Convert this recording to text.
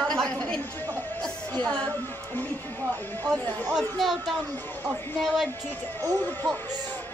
Like a ninja pot. Yeah. A meter party. I've now emptied all the pots.